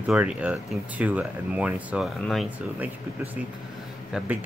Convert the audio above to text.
2:30, I think 2 in the morning. So at night, so night you go to sleep. Got a big.